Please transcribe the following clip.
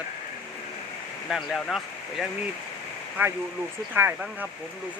นั่นแล้วเนาะก็ยังมี พายุลูกสุดท้ายบ้างครับผมลูก